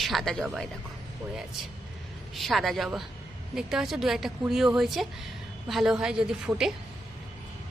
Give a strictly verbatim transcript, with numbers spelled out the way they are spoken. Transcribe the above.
সাদা জবাই দেখো পড়ে আছে, সাদা জবা দেখতে পাচ্ছ, দু একটা কুড়িও হয়েছে, ভালো হয় যদি ফোটে।